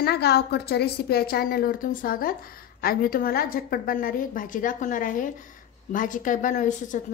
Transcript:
ना गावाकडच्या रेसिपी या चॅनलवर तुमचं स्वागत. आज मी तुम्हाला झटपट बनणारी एक भाजी दाखवणार आहे. भाजी काय बनवावी सुचत.